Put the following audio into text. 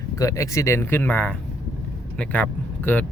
เกิดอุบัติเหตุขึ้นมานะครับ เกิด